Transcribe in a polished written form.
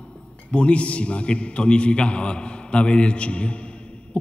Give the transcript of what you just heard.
Buonissima, che tonificava, dava energia. 'O